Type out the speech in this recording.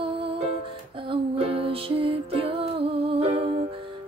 I worship Your